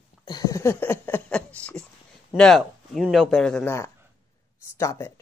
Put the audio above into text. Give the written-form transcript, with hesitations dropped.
No, you know better than that. Stop it.